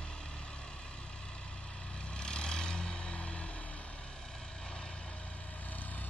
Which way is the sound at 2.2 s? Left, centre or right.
Centre.